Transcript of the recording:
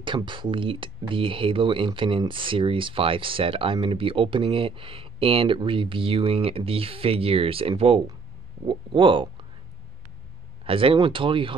Complete the Halo Infinite Series 5 set. I'm going to be opening it and reviewing the figures. And whoa, whoa. Has anyone told you how